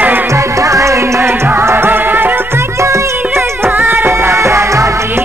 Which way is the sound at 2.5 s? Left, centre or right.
Right.